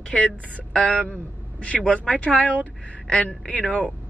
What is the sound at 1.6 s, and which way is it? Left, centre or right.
Speech, left.